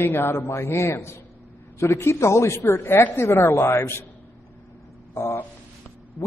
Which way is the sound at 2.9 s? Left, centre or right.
Left.